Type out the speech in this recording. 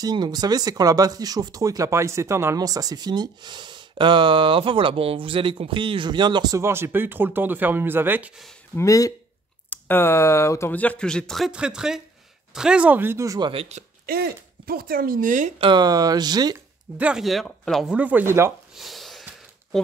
Donc vous savez, c'est quand la batterie chauffe trop et que l'appareil s'éteint, normalement ça c'est fini. Enfin voilà, bon, vous avez compris, je viens de le recevoir, j'ai pas eu trop le temps de faire m'amuser avec, mais autant vous dire que j'ai très très très très envie de jouer avec. Et pour terminer, j'ai derrière, alors vous le voyez là, on